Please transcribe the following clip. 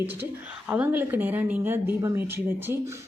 வச்சுட்டு அவங்களுக்கு நேராக நீங்கள் தீபம் ஏற்றி வச்சு.